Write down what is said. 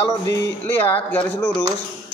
Kalau dilihat garis lurus,